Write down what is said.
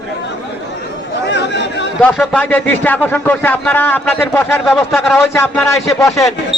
দর্শক ভাইদের দৃষ্টি আকর্ষণ করছে, আপনারা আপনাদের বসার ব্যবস্থা করা হয়েছে, আপনারা এসে বসেন।